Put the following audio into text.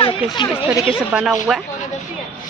Location इस तरीके से बना हुआ है।